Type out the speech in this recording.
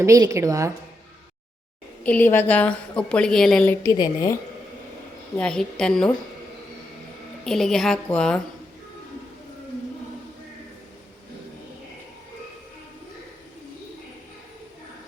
ಬೇಯಲಿಕ್ಕಿಡುವ. ಇಲ್ಲಿ ಇವಾಗ ಉಪ್ಪೊಳಿಗೆ ಎಲೆ ಎಲ್ಲ ಇಟ್ಟಿದ್ದೇನೆ. ಈಗ ಹಿಟ್ಟನ್ನು ಎಲೆಗೆ ಹಾಕುವ.